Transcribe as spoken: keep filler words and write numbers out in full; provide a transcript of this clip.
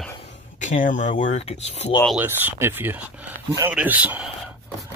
Camera work is flawless, if you notice.